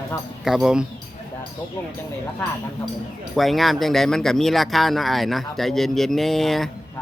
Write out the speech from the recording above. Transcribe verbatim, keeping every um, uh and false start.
ครับ ครับผม จะตกลงจังไดราคากันครับผม ควายงามจังใดมันก็มีราคาเนาะอ้ายนะใจเย็นๆแน่